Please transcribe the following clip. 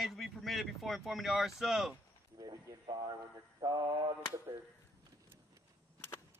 Will be permitted before informing the RSO. You may begin firing when your target appears.